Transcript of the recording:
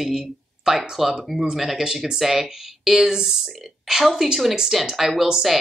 The Fight Club movement, I guess you could say, is healthy to an extent, I will say.